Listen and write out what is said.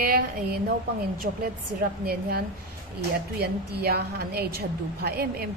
Ih naupangin chocolate syrup nen hian ih a tui an ti a, an ei that duh phah em em.